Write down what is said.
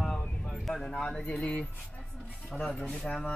Hello, jelly. Hello, jelly.